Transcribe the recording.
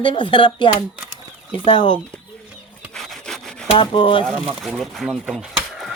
Hindi, masarap yan. Isahog. Tapos, Para makulot man tong.